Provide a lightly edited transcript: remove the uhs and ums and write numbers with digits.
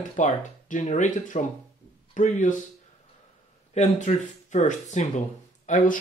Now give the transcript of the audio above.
Part generated from previous entry first symbol. I will